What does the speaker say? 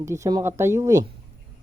Hindi siya makatayo eh.